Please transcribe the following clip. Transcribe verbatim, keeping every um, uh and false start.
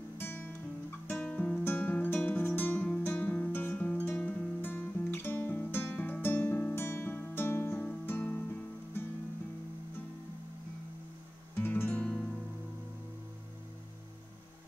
(no speech)